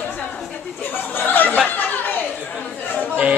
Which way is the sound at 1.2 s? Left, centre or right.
Left.